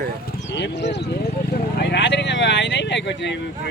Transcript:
అవి రాత్రి అయినాయి, వచ్చినాయి ఇప్పుడు.